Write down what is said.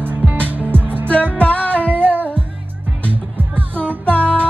Stuck by you. Somebody.